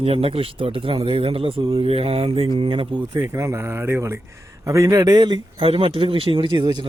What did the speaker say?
ചേട്ടന്റെ കൃഷിത്തോട്ടത്തിലാണ്. ഇതുണ്ടല്ലോ സൂര്യകാന്തി ഇങ്ങനെ പൂത്ത് നിൽക്കണ അടിപൊളി. അപ്പോൾ ഇതിന്റെ ഇടയിൽ അവർ മറ്റൊരു കൃഷിയും കൂടി ചെയ്ത് വെച്ചിട്ടുണ്ട്.